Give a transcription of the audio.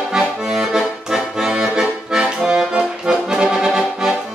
(no speech)